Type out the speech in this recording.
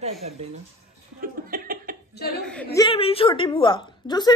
कर देना। चलो ये मेरी छोटी बुआ जो सिर्फ।